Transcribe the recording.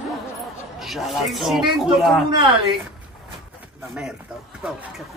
Già la Censimento comunale. La merda, porca.